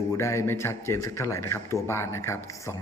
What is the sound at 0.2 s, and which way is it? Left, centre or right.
Speech, centre.